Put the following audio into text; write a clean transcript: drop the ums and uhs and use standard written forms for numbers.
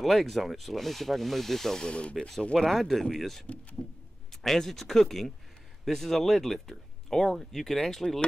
Legs on it. So let me see if I can move this over a little bit. So what I do is, as it's cooking, this is a lidlifter, or you can actually